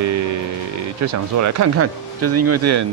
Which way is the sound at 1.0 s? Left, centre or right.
Right.